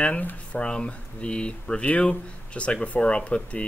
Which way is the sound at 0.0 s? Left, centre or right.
Left.